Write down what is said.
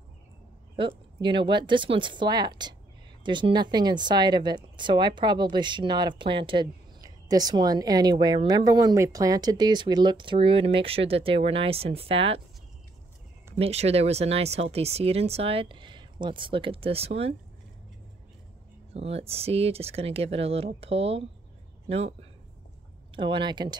Oh, you know what? This one's flat. There's nothing inside of it. So I probably should not have planted this one anyway. Remember when we planted these, we looked through to make sure that they were nice and fat. Make sure there was a nice healthy seed inside. Let's look at this one. Let's see, just going to give it a little pull. Nope. Oh, and I can